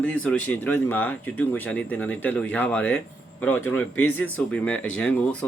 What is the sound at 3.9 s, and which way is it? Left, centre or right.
Speech, left.